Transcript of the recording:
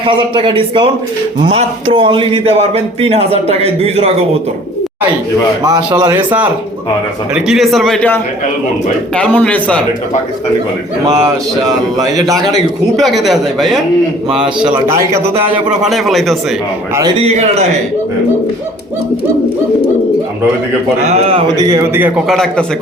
1000 টাকা ডিসকাউন্ট, মাত্র অনলি নিতে পারবেন 3000 টাকায় দুই জোড়া কবুতর। ভাই। জি ভাই। মাশাআল্লাহ, রেসার। হ্যাঁ, রেসার। এটা কি রেসার ভাই এটা? অ্যালমন্ড ভাই। Almond racer. এটা একটা পাকিস্তানি কোয়ালিটি। মাশাআল্লাহ, এই যে ডাকাটা কি খুব ডাকে দেওয়া যায় ভাই, হ্যাঁ? মাশাআল্লাহ, ডাইকা তো দেওয়া যায় পুরো ফাটাই ফেলাইতেছে। হ্যাঁ ভাই। আর এদিকে কেন ডাকে? আমরা ওইদিকে পরে। হ্যাঁ, ওদিকে ওদিকে কোকা ডাকতেছে।